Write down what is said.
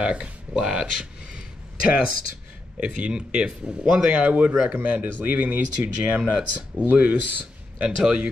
Back latch, test. If one thing I would recommend is leaving these two jam nuts loose until you